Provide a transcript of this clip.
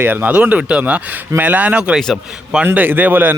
ആയിരുന്നു. അതുകൊണ്ട് വിട്ടു തന്ന മെലാനോ ക്രൈസം പണ്ട് ഇതേപോലെ തന്നെ.